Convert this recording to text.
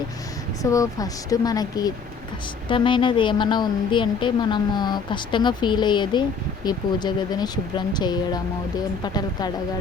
So first మనకి కష్టమైనది ఏమైనా ఉంది అంటే మనము కష్టంగా ఫీల్ అయ్యేది ఈ పూజ గదిని శుభ్రం చేయడము, దేవుని పటాలు కడగడం.